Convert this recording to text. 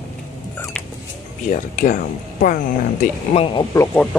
Biar gampang nanti mengoplok-otok.